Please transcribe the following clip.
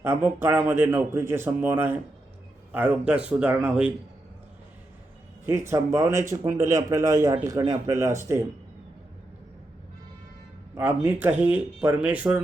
अमुक काळामध्ये नोकरीची संभावना आहे, आरोग्यात सुधारणा होईल. ही संभावनेची कुंडली आपल्याला या ठिकाणी आपल्याला असते. आम्ही काही परमेश्वर.